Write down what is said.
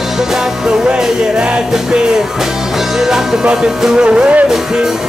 But that's the way it had to be. They locked him up and threw away the key.